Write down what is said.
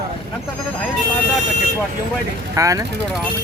नंतर कसं आहे, 5-10% प्लॉट येऊ राहिले. हा ना. शिंदोडा.